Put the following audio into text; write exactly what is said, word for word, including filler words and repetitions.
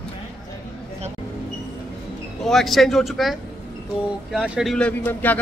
तो एक्सचेंज हो चुका है। तो क्या शेड्यूल है अभी मैम, क्या?